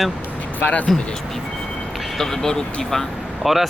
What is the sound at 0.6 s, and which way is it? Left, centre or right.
Speech, left.